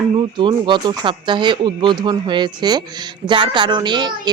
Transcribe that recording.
নতুন, গত সপ্তাহে উদ্বোধন হয়েছে, যার কারণে।